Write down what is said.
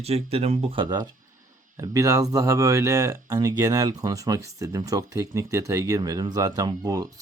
Diyeceklerim bu kadar. Biraz daha böyle hani genel konuşmak istedim. Çok teknik detaya girmedim. Zaten bu